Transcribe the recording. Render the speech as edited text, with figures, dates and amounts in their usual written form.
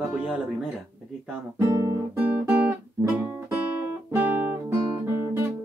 Va apoyada la primera. Aquí estamos.